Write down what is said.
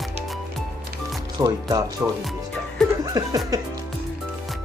そういった商品でした。